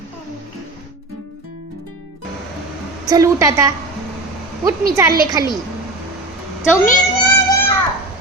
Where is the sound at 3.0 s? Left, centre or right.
Centre.